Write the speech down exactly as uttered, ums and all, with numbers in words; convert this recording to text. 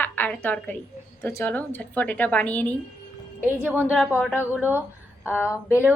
আর তরকারি। তো চলো ঝটপট এটা বানিয়ে নিই। এই যে বন্ধুরা, পরোটাগুলো বেলেও।